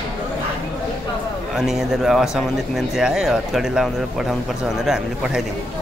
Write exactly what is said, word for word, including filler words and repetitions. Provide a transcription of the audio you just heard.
अनि यिनीहरू असम्बन्धित मान्छे आए, हतकडी लाउनु पठाउनुपर्छ भनेर हामीले पठाइदियौँ।